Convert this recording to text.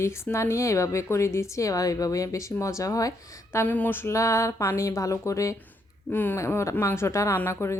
Risk না নিয়ে এভাবে করে দিচ্ছি, এবার এভাবে বেশি মজা হয়। তা আমি মশলার পানি ভালো করে মাংসটা রান্না করে।